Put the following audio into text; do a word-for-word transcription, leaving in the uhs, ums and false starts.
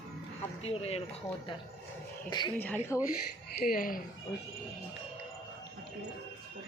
হাত দিও না যেন, খবরদার। এক্ষুনি ঝাড়ি খাবো না। হ্যাঁ। ওই।